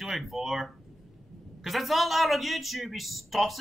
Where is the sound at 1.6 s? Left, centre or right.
Centre.